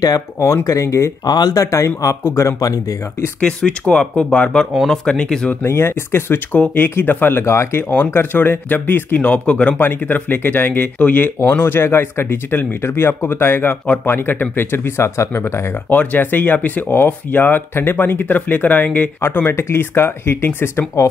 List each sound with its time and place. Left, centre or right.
0.0 s speech: left
1.2 s speech: left
1.5 s speech: left
2.6 s speech: left
3.3 s speech: centre
5.5 s speech: left
6.5 s speech: left
15.9 s speech: left